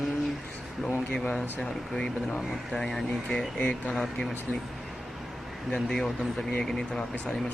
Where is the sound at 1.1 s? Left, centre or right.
Centre.